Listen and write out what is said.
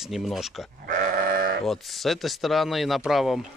Немножко. Вот с этой стороны на правом.